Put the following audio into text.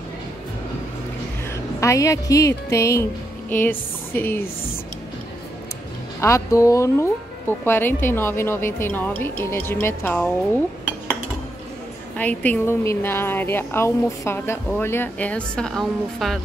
Aí aqui tem esses adorno por R$ 49,99, ele é de metal. Aí tem luminária, almofada, olha essa almofada.